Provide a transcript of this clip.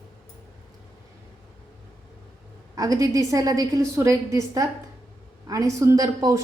अगदी दिसायला देखील सुरेख दिसतात आणि सुंदर पौष्टिक.